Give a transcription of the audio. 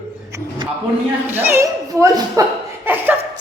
কাপড় নিয়ে আসবি। কি বলবো, একটা।